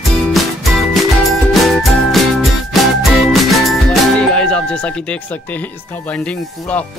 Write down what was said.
Finally guys आप जैसा कि देख सकते हैं इसका बाइंडिंग पूरा।